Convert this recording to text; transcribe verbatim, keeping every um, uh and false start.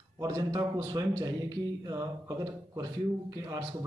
और जनता को स्वयं चाहिए कि अगर कर्फ्यू के आवर्स को।